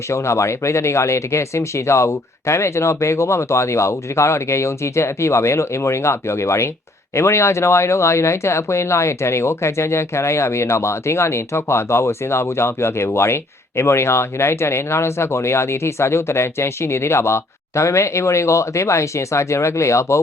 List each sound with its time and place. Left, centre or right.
0.1 s speech: left